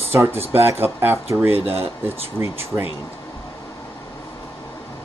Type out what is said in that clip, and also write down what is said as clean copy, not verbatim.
Start this back up after it's retrained.